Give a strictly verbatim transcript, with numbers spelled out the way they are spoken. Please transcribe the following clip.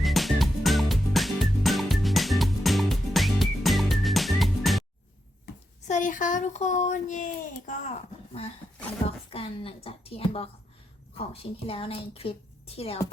สวัสดีค่ะทุกคน เย่ก็มา unbox กันหลังจากที่ unbox ของชิ้นที่แล้วในคลิปที่แล้ว